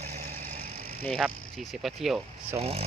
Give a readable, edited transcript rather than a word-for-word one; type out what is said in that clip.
นี่ครับ40กว่าเที่ยว